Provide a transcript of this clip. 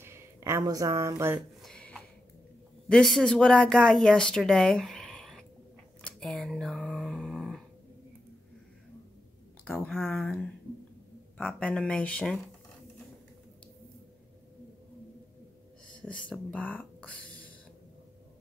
Amazon, but this is what I got yesterday. And Gohan Pop Animation. This is the box.